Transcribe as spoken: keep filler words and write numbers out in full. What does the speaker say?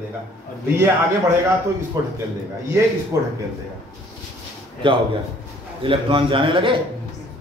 देगा। तो ये आगे बढ़ेगा तो इसको ढकेल देगा, ये इसको ढकेल देगा। क्या हो गया, इलेक्ट्रॉन जाने लगे।